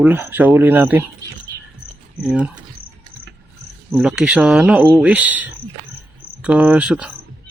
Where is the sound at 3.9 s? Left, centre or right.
Centre.